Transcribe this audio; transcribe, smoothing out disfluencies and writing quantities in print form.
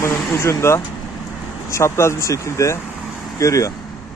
Ucunda çapraz bir şekilde görüyor.